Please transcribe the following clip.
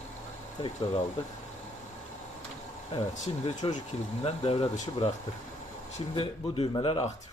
Tekrar aldık. Evet, şimdi çocuk kilidinden devre dışı bıraktık. Şimdi bu düğmeler aktif.